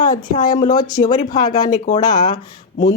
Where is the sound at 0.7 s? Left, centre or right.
Centre.